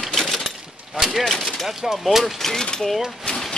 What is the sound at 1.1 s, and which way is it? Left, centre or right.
Speech, centre.